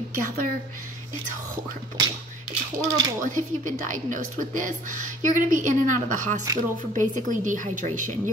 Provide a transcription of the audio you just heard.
Together, it's horrible. It's horrible. And if you've been diagnosed with this, you're going to be in and out of the hospital for basically dehydration.